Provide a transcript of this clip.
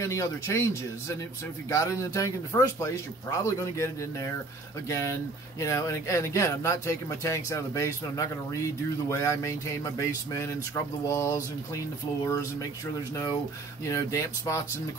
Any other changes. And so if you got it in the tank in the first place, you're probably going to get it in there again, you know. And again, I'm not taking my tanks out of the basement. I'm not going to redo the way I maintain my basement and scrub the walls and clean the floors and make sure there's no, you know, damp spots in the